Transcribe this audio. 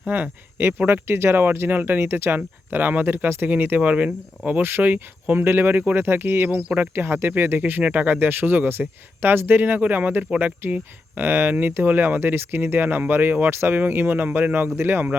হ্যাঁ, এই প্রোডাক্টটি যারা অরিজিনালটা নিতে চান তারা আমাদের কাছ থেকে নিতে পারবেন। অবশ্যই হোম ডেলিভারি করে থাকি এবং প্রোডাক্টটি হাতে পেয়ে দেখে শুনে টাকা দেওয়ার সুযোগ আছে। তা আজ দেরি না করে আমাদের প্রোডাক্টটি নিতে হলে আমাদের স্ক্রিনে দেওয়া নাম্বারে হোয়াটসঅ্যাপ এবং ইমো নাম্বারে নক দিলে আমরা।